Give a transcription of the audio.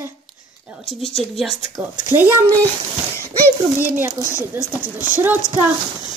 Oczywiście gwiazdkę odklejamy. No i próbujemy jakoś się dostać do środka.